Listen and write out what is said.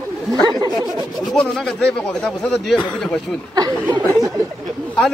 Ulikuwa unaonanga driver kwa kitabu, sasa ndio amekuja kwa shule.